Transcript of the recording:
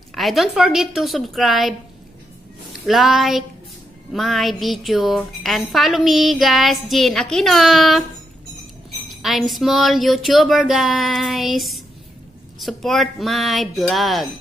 I don't forget to subscribe, like my video, and follow me, guys, Jean Aquino. I'm small YouTuber, guys. Support my blog.